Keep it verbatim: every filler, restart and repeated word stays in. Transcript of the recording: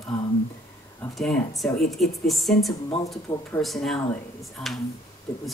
Um, of dance. So it's, it's this sense of multiple personalities um, that was.